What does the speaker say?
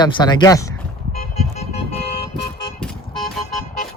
Sana gel.